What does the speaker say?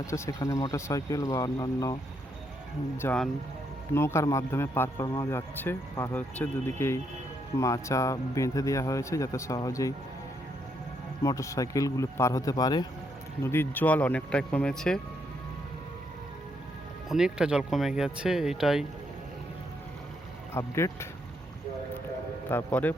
সেখানে মোটরসাইকেল বা অন্যান্য যান নৌকার মাধ্যমে পার করানো যাচ্ছে, পার হচ্ছে। দুদিকেই মাচা বেঁধে দেওয়া হয়েছে যাতে সহজেই মোটরসাইকেলগুলো পার হতে পারে। নদীর জল অনেকটাই কমেছে, অনেকটা জল কমে গেছে, এটাই আপডেট। তারপরে।